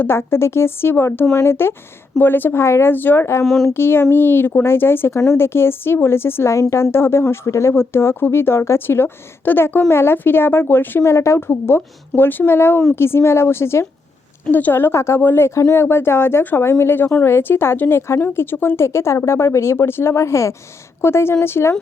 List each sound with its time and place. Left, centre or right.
0.0 s a woman's voice: left
3.4 s speech: centre
3.7 s a woman's voice: left